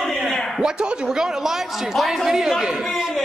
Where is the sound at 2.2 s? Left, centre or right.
Centre.